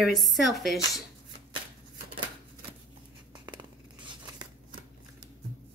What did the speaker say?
Very selfish.